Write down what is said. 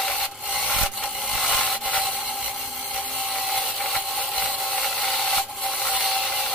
(no speech)